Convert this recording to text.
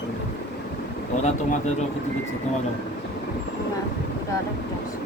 ওরা তোমাদেরও ক্ষতি করছে, তোমারও? না, ওটা আরেকটা।